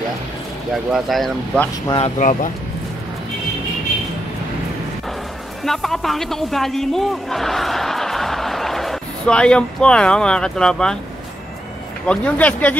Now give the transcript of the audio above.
Yeah. Gagawa tayo ng box, mga katropa. Napakapangit ng ugali mo. So ayan po, ano, mga katropa. Huwag niyong gasgasin.